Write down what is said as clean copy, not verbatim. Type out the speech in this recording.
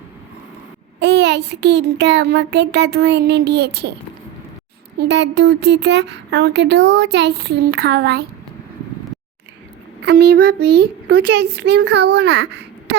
এই আইসক্রিমটা আমাকে দাদু এনে দিয়েছে। দাদু দিদা আমাকে রোজ আইসক্রিম খাওয়ায়। আমি ভাবি রোজ আইসক্রিম খাবো না।